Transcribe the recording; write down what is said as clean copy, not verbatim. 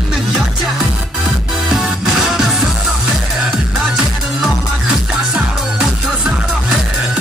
있는 여자. 나는 선어해. 낮에는 너만큼 따사로운 그런 선어해.